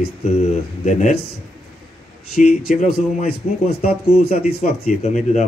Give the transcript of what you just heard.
Acest demers. Și ce vreau să vă mai spun, constat cu satisfacție că mediul de